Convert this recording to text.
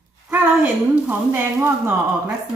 ถ้าเราเห็นหอมแดงงอกหน่อออกลักษณะ